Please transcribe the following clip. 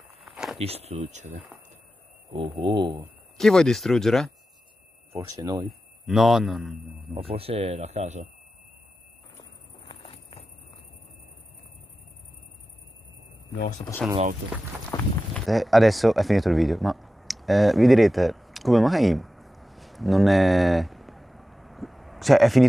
Distruggere. Oh oh. Chi vuoi distruggere? Forse noi? No, no, no, no. O forse la casa. No, sta passando l'auto. Adesso è finito il video, ma vi direte come mai non è... Cioè è finito.